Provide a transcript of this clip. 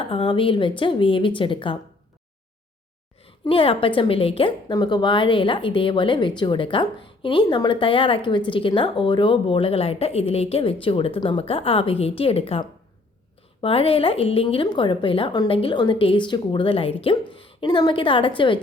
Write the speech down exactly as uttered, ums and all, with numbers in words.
ആവിയിൽ വെച്ച് വേവിച്ചെടുക്കാം. ഇനി അപ്പച്ചമ്പിലേക്ക് നമുക്ക് വാഴയില ഇതേപോലെ വെച്ച് കൊടുക്കാം. ഇനി നമ്മൾ തയ്യാറാക്കി വെച്ചിരിക്കുന്ന ഓരോ ബോളുകളായിട്ട് ഇതിലേക്ക് വെച്ച് കൊടുത്ത് നമുക്ക് ആവി കയറ്റി എടുക്കാം. വാഴയില ഇല്ലെങ്കിലും കുഴപ്പമില്ല, ഉണ്ടെങ്കിൽ ഒന്ന് ടേസ്റ്റ് കൂടുതലായിരിക്കും. ഇനി നമുക്കിത് അടച്ച് വെച്ച്.